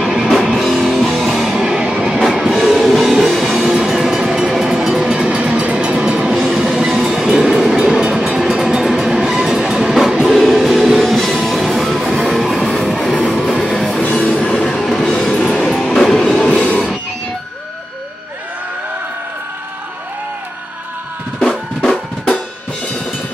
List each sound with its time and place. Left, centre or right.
0.0 s music: centre
0.6 s music: centre
2.4 s music: centre
5.2 s train: right
8.4 s music: centre
14.1 s music: centre
14.8 s music: centre
15.0 s music: centre
16.6 s music: left
21.4 s drum: centre